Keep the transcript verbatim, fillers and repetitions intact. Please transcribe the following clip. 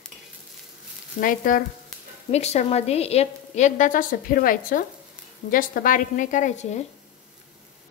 नाहीतर मिक्सरमध्ये एक एकदाच असं फिरवायचं, जास्त बारीक नाही करायचे.